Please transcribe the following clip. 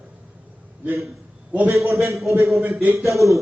যে কবে করবেন, কবে করবেন, ডেটটা বলুন।